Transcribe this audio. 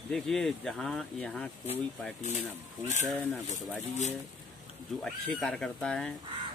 देखिए, जहां यहाँ कोई पार्टी में ना फूट है ना गुटबाजी है, जो अच्छे कार्यकर्ता हैं।